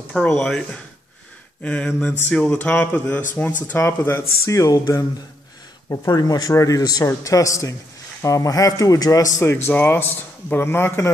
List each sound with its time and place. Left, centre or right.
0.1 s a sound: centre
3.7 s speech: left
5.9 s speech: left
7.2 s speech: left
9.4 s speech: left